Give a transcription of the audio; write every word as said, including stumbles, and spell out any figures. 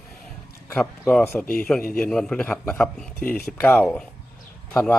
ครับก็สวัสดีช่วงเย็นๆวันพฤหัสนะครับ ที่ สิบเก้า ธันวา